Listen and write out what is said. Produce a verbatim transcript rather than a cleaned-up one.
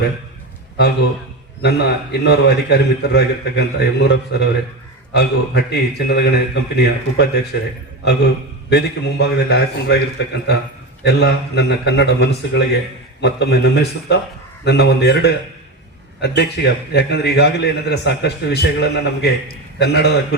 ಹಾಗೂ ನನ್ನ ಇನ್ನೋರ್ವ ಅಧಿಕಾರಿ ಮಿತ್ರರಾಗಿರ್ತಕ್ಕಂಥ ಯಮನೂರಪ್ಪ ಸರ್ ಅವರೇ, ಹಾಗೂ ಹಟ್ಟಿ ಚಿನ್ನದ ಗಣಿ ಕಂಪನಿಯ ಉಪಾಧ್ಯಕ್ಷರೇ, ಹಾಗೂ ವೇದಿಕೆ ಮುಂಭಾಗದಲ್ಲಿ ಆಸೀನರಾಗಿರ್ತಕ್ಕಂಥ ಎಲ್ಲ ನನ್ನ ಕನ್ನಡ ಮನಸ್ಸುಗಳಿಗೆ ಮತ್ತೊಮ್ಮೆ ನಮಿಸುತ್ತಾ, ನನ್ನ ಒಂದು ಎರಡು ಅಧ್ಯಕ್ಷಿಗೆ, ಯಾಕಂದ್ರೆ ಈಗಾಗಲೇ ಏನಂದ್ರೆ ಸಾಕಷ್ಟು ವಿಷಯಗಳನ್ನ ನಮಗೆ ಕನ್ನಡದ.